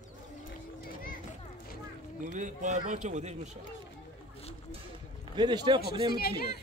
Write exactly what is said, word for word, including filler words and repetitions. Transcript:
نوبه پای بار چه بودش میشه. برشته خب نمی‌تونی.